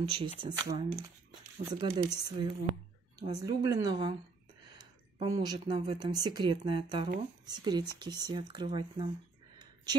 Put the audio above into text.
Честен с вами. Вот загадайте своего возлюбленного. Поможет нам в этом секретное таро. Секретики все открывать нам.